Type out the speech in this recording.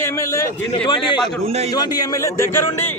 MLA ఇటువంటి MLA దగ్గరుండి.